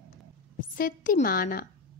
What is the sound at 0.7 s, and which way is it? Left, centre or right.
Speech, left.